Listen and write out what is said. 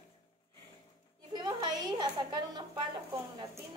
Y fuimos ahí a sacar unos palos con la tina.